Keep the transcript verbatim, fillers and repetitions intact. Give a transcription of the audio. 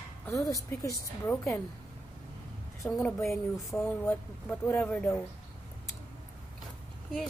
Although the speakers is broken. So I'm gonna buy a new phone, what, but whatever though. Here's